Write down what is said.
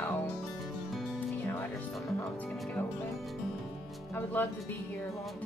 You know, I just don't know how it's going to go, but I would love to be here long.